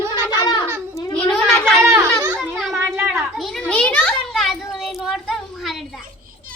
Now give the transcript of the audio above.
నేను మాట్లాడా. నేను కాదు, నేను నోటితో మాట్లాడతా.